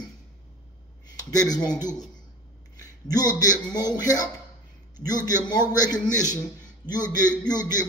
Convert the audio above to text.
They just won't do it. You'll get more help. You'll get more recognition. You'll get